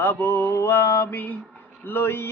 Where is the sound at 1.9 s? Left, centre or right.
Left.